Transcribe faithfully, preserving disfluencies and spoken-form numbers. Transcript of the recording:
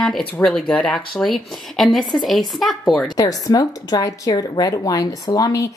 It's really good, actually. And this is a snack board. They're smoked, dried, cured red wine salami.